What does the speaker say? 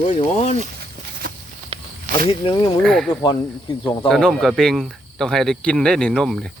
โอ้ย ย้อนอาทิตย์หนึ่งยังบ่อยู่ไปผ่อนกินสองเต้า แต่นมก็เบ่ง ต้องให้ได้กินเด้นี่นมนี่